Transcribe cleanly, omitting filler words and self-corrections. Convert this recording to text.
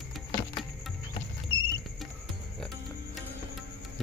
Ya.